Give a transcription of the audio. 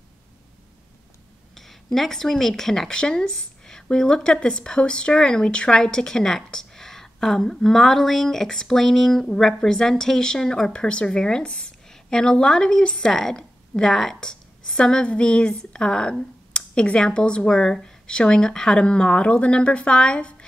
Next, we made connections. We looked at this poster and we tried to connect modeling, explaining, representation, or perseverance. And a lot of you said that some of these examples were showing how to model the number 5.